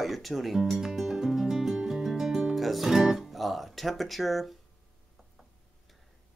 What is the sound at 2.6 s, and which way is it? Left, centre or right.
Speech, centre.